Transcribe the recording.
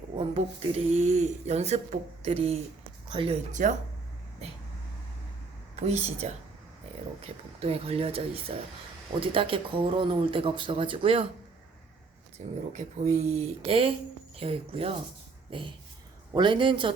원복들이, 연습복들이 걸려 있죠. 네, 보이시죠? 네, 이렇게 복도에 걸려져 있어요. 어디 딱히 걸어 놓을 데가 없어가지고요. 지금 이렇게 보이게 되어 있고요. 네, 원래는 저